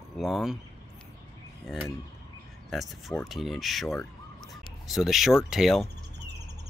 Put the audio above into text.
long, and that's the 14-inch short. So the short tail